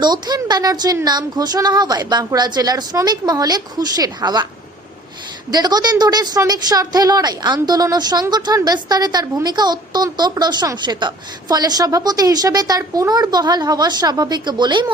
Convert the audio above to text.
রথীন ব্যানার্জির নাম ঘোষণা হওয়ায় বাঁকুড়া জেলার শ্রমিক মহলে খুশির হাওয়া। দীর্ঘদিন ধরে শ্রমিক স্বার্থে লড়াই, আন্দোলন ও সংগঠন বিস্তারে তার ভূমিকা অত্যন্ত প্রশংসিত। ফলে সভাপতি হিসেবে তার পুনর্বহাল হওয়া স্বাভাবিক বলেই।